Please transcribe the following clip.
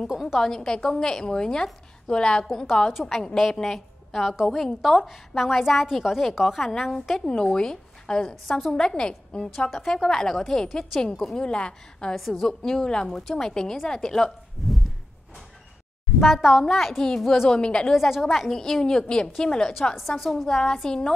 Cũng có những cái công nghệ mới nhất, rồi là cũng có chụp ảnh đẹp này, cấu hình tốt, và ngoài ra thì có thể có khả năng kết nối Samsung DeX này cho phép các bạn là có thể thuyết trình cũng như là sử dụng như là một chiếc máy tính ấy, rất là tiện lợi. Và tóm lại thì vừa rồi mình đã đưa ra cho các bạn những ưu nhược điểm khi mà lựa chọn Samsung Galaxy Note.